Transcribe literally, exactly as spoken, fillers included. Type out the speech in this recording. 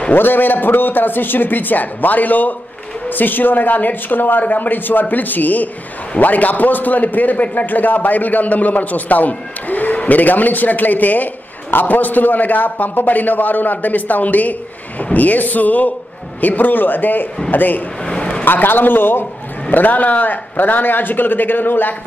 ఉదయమైనప్పుడు తన శిష్యుని పిలిచాడు. వారిలో శిష్యులనగా నేర్చుకున్న వారు వెంబడించి వారు పిలిచి వారికి అపోస్తులని పేరు పెట్టినట్లుగా బైబిల్ గ్రంథంలో మనం చూస్తాము. మీరు గమనించినట్లయితే అపోస్తులు అనగా పంపబడిన వారు అని అర్థమిస్తా ఉంది. యేసు హిబ్రూలు అదే అదే ఆ కాలంలో ప్రధాన ప్రధాన యాజకులకు దగ్గరను లేకపోతే.